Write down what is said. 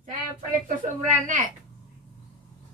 Saya palit ko sobra na.